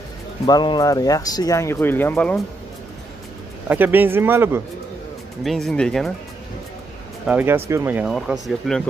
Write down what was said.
Balonlari yaxshi, yangi qo'yilgan balon. Aka, benzinmali bu? Benzinda ekan, a? Hali gaz ko'rmagan, orqasiga plyonka.